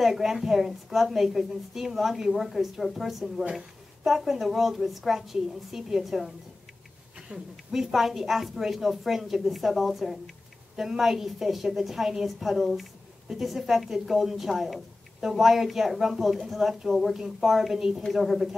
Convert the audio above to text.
Their grandparents, glove makers, and steam laundry workers to a person were, back when the world was scratchy and sepia-toned. We find the aspirational fringe of the subaltern, the mighty fish of the tiniest puddles, the disaffected golden child, the wired yet rumpled intellectual working far beneath his or her potential.